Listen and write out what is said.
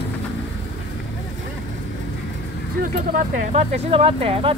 シド、ちょっと待って、待って、シド待って、待って。